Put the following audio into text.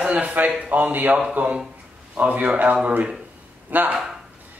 An effect on the outcome of your algorithm. Now,